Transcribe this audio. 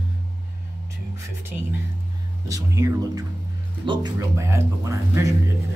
To 15. This one here looked real bad, but when I measured it, it